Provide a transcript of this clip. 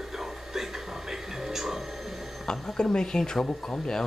Don't think about making any trouble. I'm not gonna make any trouble. Calm down.